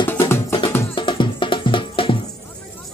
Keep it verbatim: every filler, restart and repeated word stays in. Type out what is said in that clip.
(no speech)